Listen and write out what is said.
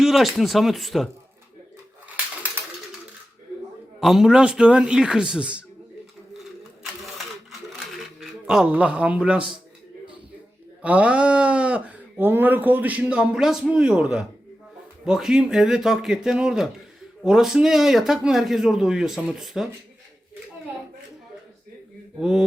Çığır açtın Samet Usta. Ambulans döven ilk hırsız. Allah ambulans. Aa, onları kovdu, şimdi ambulans mı uyuyor orada? Bakayım, evet hakikaten orada. Orası ne ya? Yatak mı? Herkes orada uyuyor Samet Usta? Evet. Oo.